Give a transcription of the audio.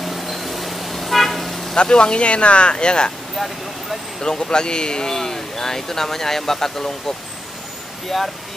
Tapi wanginya enak, ya nggak? Iya, ditelungkup lagi. Telungkup lagi. Nah, itu namanya ayam bakar telungkup. Biar.